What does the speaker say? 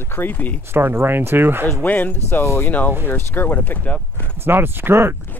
Creepy. Starting to rain too. There's wind, so you know your skirt would have picked up. It's not a skirt.